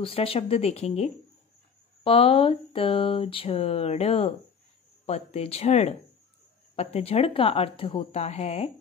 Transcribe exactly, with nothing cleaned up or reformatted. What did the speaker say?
दूसरा शब्द देखेंगे पतझड़। पतझड़, पतझड़ का अर्थ होता है।